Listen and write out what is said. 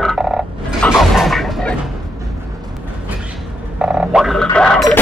What is that?